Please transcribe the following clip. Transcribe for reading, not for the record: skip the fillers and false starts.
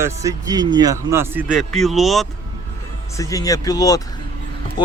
Сидіння у нас іде пілот. Сидіння пілот.